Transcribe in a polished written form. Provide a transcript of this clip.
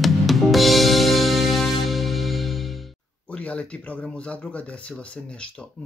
U reality programu Zadruga desilo se nešto